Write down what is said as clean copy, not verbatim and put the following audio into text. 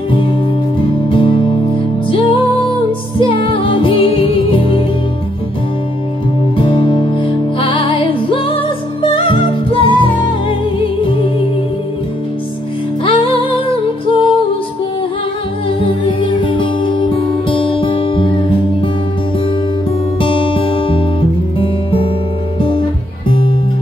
Don't stop me. I lost my place. I'm close behind.